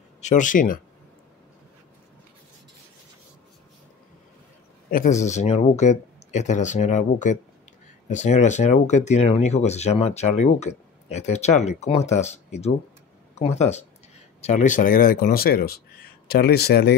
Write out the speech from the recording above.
Georgina. Este es el señor Bucket, esta es la señora Bucket. El señor y la señora Bucket tienen un hijo que se llama Charlie Bucket. Este es Charlie. ¿Cómo estás? ¿Y tú? ¿Cómo estás? Charlie se alegra de conoceros. Charlie se alegra.